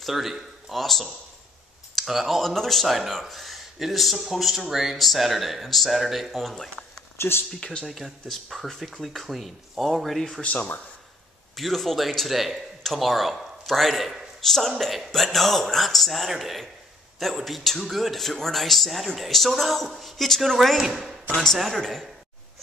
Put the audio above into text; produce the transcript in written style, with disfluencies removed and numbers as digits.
30. Awesome. Another side note, it is supposed to rain Saturday and Saturday only. Just because I got this perfectly clean, all ready for summer. Beautiful day today, tomorrow, Friday, Sunday, but no, not Saturday. That would be too good if it were a nice Saturday. So no, it's going to rain on Saturday.